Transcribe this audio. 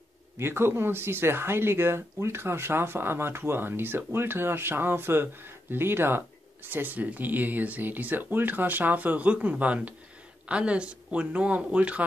Wir gucken uns diese heilige, ultrascharfe Armatur an, diese ultrascharfe Ledersessel, die ihr hier seht, diese ultrascharfe Rückenwand, alles enorm ultra.